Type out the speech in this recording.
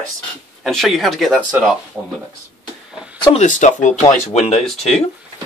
And show you how to get that set up on Linux. Some of this stuff will apply to Windows too.